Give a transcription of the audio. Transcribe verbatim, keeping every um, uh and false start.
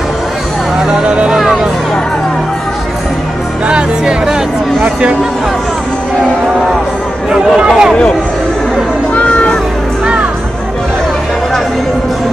No, no, no, no, no, no. Grazie, grazie. Grazie. Go, go, go, Leo.